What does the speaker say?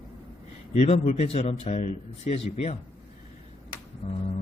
일반 볼펜처럼 잘 쓰여지고요.